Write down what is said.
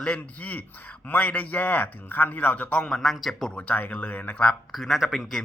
เล่นที่ไม่ได้แย่ถึงขั้นที่เราจะต้องมานั่งเจ็บปวดหัวใจกันเลยนะครับ คือน่าจะเป็นเกม